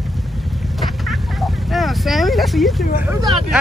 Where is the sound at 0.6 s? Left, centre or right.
Centre.